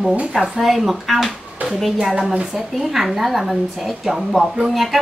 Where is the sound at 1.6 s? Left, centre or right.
Right.